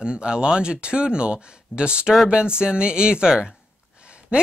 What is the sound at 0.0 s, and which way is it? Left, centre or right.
Speech, right.